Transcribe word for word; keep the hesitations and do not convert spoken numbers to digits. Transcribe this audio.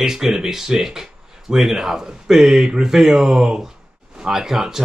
It's gonna be sick. We're gonna have a big reveal. I can't tell.